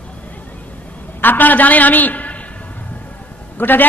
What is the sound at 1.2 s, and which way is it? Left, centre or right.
A man's voice, left.